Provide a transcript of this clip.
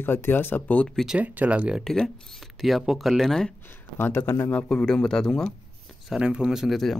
का इतिहास अब बहुत पीछे चला गया, ठीक है। तो ये आपको कर लेना है, कहाँ तक करना है मैं आपको वीडियो में बता दूंगा, सारा इन्फॉर्मेशन देते जाऊँगा।